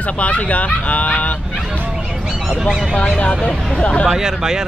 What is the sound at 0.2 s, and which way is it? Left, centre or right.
Speech, left.